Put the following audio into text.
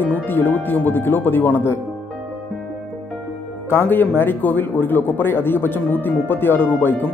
179 kilo பதிவானது. காங்கேயம் மேரிகோவில் ஒரு kilo கொப்பரை அதிகபட்சம் 136 ரூபாய்க்கும்.